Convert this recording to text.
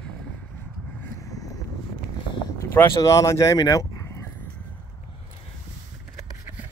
The pressure's all on Jamie now.